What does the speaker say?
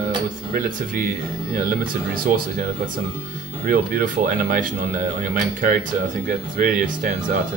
With relatively limited resources. They've got some real beautiful animation on your main character. I think that really stands out.